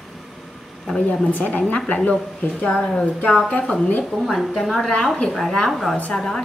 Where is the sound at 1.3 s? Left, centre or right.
Left.